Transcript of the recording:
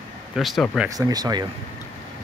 There's still bricks. Let me show you.